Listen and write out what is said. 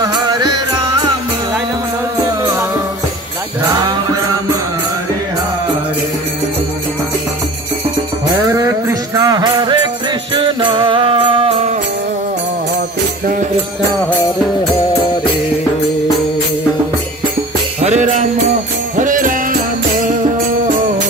Hare Rama, Rama Rama Hare Hare. Hare Krishna Hare Krishna, Krishna Krishna Hare Hare, Hare Rama Hare Rama.